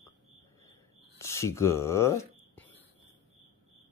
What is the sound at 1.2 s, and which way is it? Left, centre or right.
Whispering, centre.